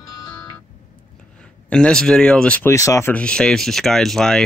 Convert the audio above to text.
In this video, this police officer saves this guy's life.